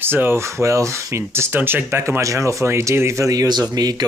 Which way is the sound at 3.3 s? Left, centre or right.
Right.